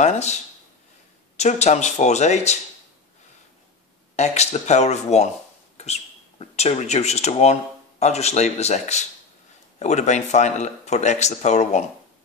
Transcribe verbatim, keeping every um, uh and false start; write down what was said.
Minus two times four is eight, x to the power of one, because two reduces to one, I'll just leave it as x. It would have been fine to put x to the power of one.